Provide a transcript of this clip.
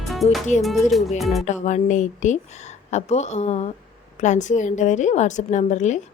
180 രൂപയാണ് കേട്ടോ, 180. അപ്പോൾ പ്ലാന്റ്സ് വേണ്ടവർ വാട്സപ്പ് നമ്പറിൽ.